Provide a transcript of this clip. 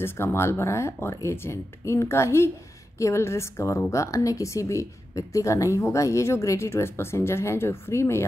जिसका माल भरा है और एजेंट, इनका ही केवल रिस्क कवर होगा, अन्य किसी भी व्यक्ति का नहीं होगा। ये जो ग्रेटिटस पैसेंजर हैं जो फ्री में।